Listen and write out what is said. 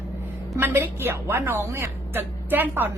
มันไม่ได้เกี่ยวว่าน้องเนี่ยจะแจ้งตอน